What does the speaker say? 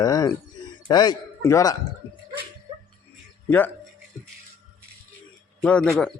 ஏய், இங்கே வாடா, இங்கே இங்கே.